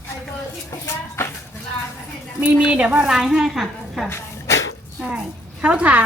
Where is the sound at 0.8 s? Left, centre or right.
Left.